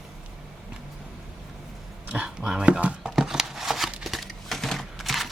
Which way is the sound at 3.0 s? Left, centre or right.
Centre.